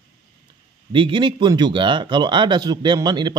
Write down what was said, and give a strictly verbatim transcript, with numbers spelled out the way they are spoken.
Di gimmick pun juga kalau ada susuk demon ini.